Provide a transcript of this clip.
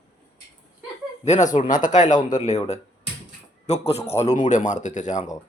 दे ना सोडून. आता काय लावून धरलं एवढं? तो कसं खालून उड्या मारतोय त्याच्या अंगावर.